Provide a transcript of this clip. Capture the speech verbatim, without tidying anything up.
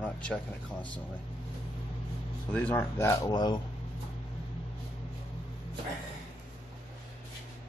Not checking it constantly. So these aren't that low.